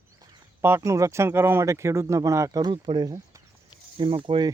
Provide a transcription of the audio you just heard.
પાકનું રક્ષણ કરવા માટે ખેડૂતને પણ આ કરવું જ પડે છે, એમાં કોઈ.